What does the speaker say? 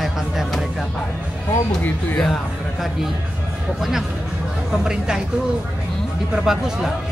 Pantai mereka, Pak. Oh begitu ya. Ya, mereka pokoknya pemerintah itu diperbagus lah.